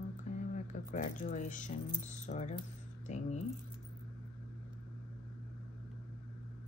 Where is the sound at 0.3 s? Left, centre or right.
Left.